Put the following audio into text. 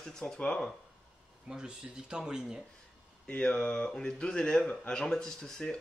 De Santoire. Moi je suis Victor Molinier. Et on est deux élèves à Jean-Baptiste C.